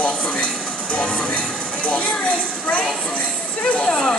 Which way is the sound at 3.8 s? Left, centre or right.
Centre.